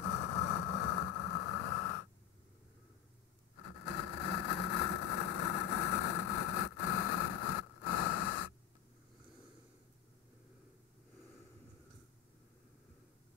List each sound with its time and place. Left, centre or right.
0.0 s vehicle: left
3.5 s vehicle: left